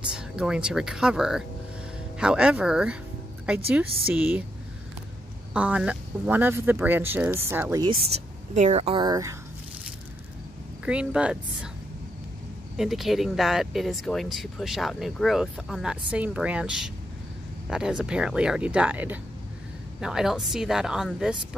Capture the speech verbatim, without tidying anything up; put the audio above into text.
Going to recover. However, I do see on one of the branches, at least, there are green buds, indicating that it is going to push out new growth on that same branch that has apparently already died. Now, I don't see that on this